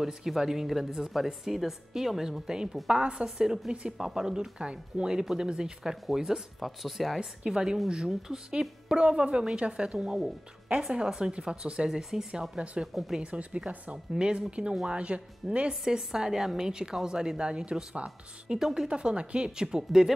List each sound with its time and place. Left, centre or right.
0.0 s a woman's voice: centre
12.9 s speech: centre
13.2 s a woman's voice: right
15.7 s a woman's voice: centre
18.6 s speech: centre
18.9 s a woman's voice: centre